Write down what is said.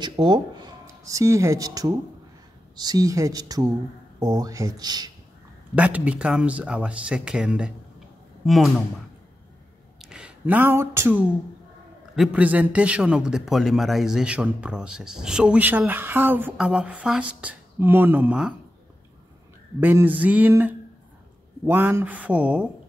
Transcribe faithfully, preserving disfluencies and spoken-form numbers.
O, C H two, C H two O H. That becomes our second monomer. Now to representation of the polymerization process. So we shall have our first monomer, benzene one four.